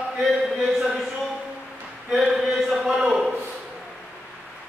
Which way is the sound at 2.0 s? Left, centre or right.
Centre.